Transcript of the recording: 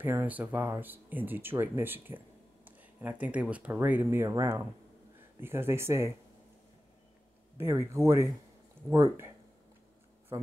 Parents of ours in Detroit, Michigan. And I think they was parading me around because they said Berry Gordy worked from